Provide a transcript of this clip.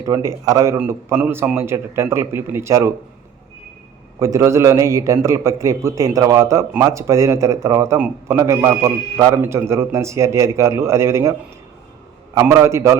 62 పనులు సంబంధించిన టెండర్లు పిలుపునిచ్చారు. కొద్ది రోజుల్లోనే ఈ టెండర్ల ప్రక్రియ పూర్తయిన తర్వాత మార్చి 15 తర్వాత పునర్నిర్మాణ పనులు ప్రారంభించడం జరుగుతుందని సిఆర్డీఏ అధికారులు, అదేవిధంగా అమరావతి డెవలప్మెంట్.